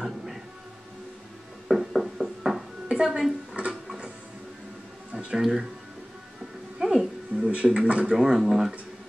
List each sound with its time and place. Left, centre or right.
0.0 s a sound: centre
1.7 s music: centre
3.0 s speech: centre
3.6 s tick-tock: right
5.1 s speech: centre
6.8 s music: centre
7.3 s speech: centre
8.1 s speech: centre